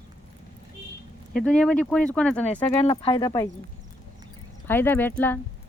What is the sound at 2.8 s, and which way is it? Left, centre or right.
Speech, left.